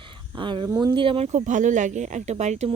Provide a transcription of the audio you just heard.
আর মন্দির আমার খুব ভালো লাগে, একটা বাড়িতে।